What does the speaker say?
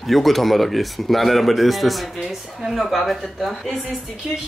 Joghurt haben wir da gegessen. Nein, nicht einmal das. Das. Wir haben noch gearbeitet da. Das ist die Küche.